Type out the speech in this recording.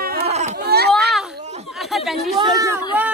Wow! Transition.